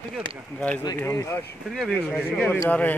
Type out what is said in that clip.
Guys अभी हम जा रहे हैं।